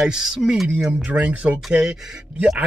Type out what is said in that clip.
Nice medium drinks, okay? Yeah, I